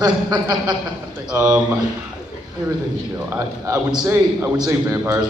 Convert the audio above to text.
Favorite thing to kill. I would say vampires.